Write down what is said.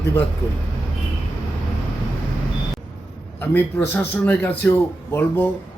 প্রতিবাদ করি। আমি প্রশাসনের কাছেও বলবো।